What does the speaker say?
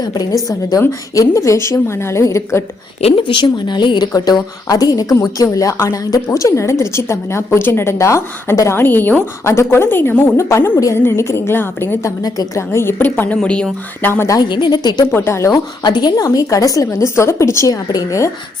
அப்படின்னு சொன்னதும், என்ன விஷயமானாலும் இருக்கட்டும், அது எனக்கு முக்கியம் இல்லை. ஆனா இந்த பூஜை நடந்துருச்சு தமன்னா. பூஜை நடந்தா அந்த ராணியையும் அந்த குழந்தையை நாம ஒன்றும் பண்ண முடியாதுன்னு நினைக்கிறீங்களா அப்படின்னு தமன்னா கேட்குறாங்க. எப்படி பண்ண முடியும்? நாம தான் என்னென்ன திட்டம் போட்டாலும் அது எல்லாமே கடைசியில வந்து சொதப்பிடுச்சு அப்படின்னு.